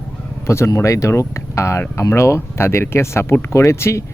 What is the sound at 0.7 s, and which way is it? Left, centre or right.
Speech, left.